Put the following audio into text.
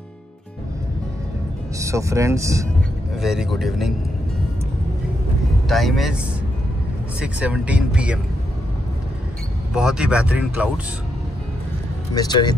So friends, very good evening. Time is 6:17 PM। बहुत ही बेहतरीन clouds. Mister.